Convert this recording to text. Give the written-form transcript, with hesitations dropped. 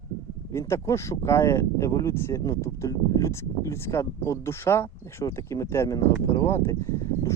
Він також шукає еволюцію, ну, тобто людська от душа, якщо такими термінами оперувати, душа.